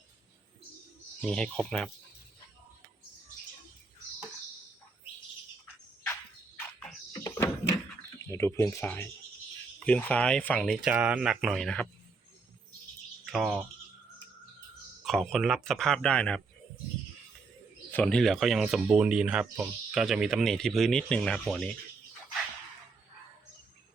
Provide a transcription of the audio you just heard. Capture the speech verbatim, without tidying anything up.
มีให้ครบนะครับ เดี๋ยวดูพื้นซ้าย พื้นซ้ายฝั่งนี้จะหนักหน่อยนะครับ ก็ ของคนรับสภาพได้นะครับ ส่วนที่เหลือก็ยังสมบูรณ์ดีนะครับ ผมก็จะมีตำหนิที่พื้นนิดนึงนะครับหัวนี้